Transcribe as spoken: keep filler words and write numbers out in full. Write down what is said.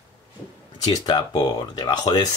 Si está por debajo de